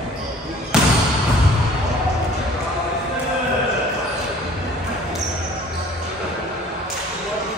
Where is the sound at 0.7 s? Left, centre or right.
Centre.